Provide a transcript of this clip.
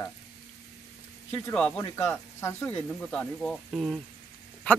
실제로 와보니까 산속에 있는 것도 아니고.